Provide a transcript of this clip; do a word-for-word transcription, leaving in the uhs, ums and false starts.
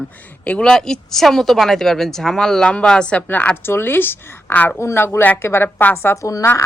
এগুলা ইচ্ছা মতো বানাইতে পারবেন। ঝামাল লম্বা আছে আপনার আটচল্লিশ, আর উন্নাগুলো একেবারে পাঁচ হাত উন্না।